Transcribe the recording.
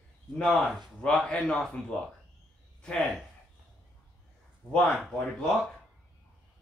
9, right hand knife and block. 10, 1, body block.